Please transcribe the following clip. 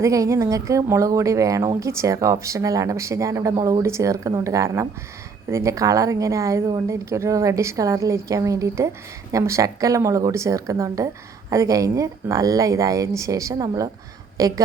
അത് കഴിഞ്ഞ് നിങ്ങൾക്ക് മുളക് പൊടി വേണമെങ്കിൽ ചേർക്കാം, ഓപ്ഷണലാണ്. പക്ഷേ ഞാനിവിടെ മുളക് പൊടി ചേർക്കുന്നുണ്ട്. കാരണം ഇതിന്റെ കളർ ഇങ്ങനെ ആയതുകൊണ്ട് എനിക്കൊരു റെഡിഷ് കളറിലിരിക്കാൻ വേണ്ടിയിട്ട് ഞാൻ ശകലം മുളക് പൊടി ചേർക്കുന്നുണ്ട്. അത് കഴിഞ്ഞ് നല്ല ഇതായതിന് ശേഷം നമ്മൾ എഗ്ഗ്.